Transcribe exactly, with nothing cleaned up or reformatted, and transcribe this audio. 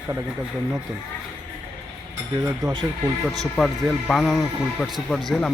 চাকাটা কিন্তু একদম নতুন। দুই হাজার দশের ফুলপ্যাড সুপার জেল, বানানো ফুলপ্যাড সুপার জেল।